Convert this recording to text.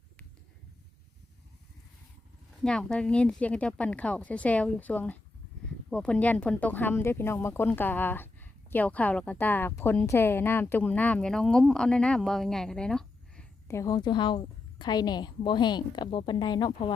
ย่างเพิ่นยินเสียงเจ้าปั่นข้าวแซวๆอยู่ช่วงนี้ ว่าเพิ่นยันฝนตกหำเด้พี่น้องบางคนกะเกี่ยวข้าวแล้วก็ตากฝนแช่น้ำจุ่มน้ำอยู่เนาะงมเอาในน้ำบ่ง่ายๆก็ได้เนาะ แต่ของจุเฮาไข่แหน่บ่แห้งกับบ่ปานใดเนาะเพราะว่า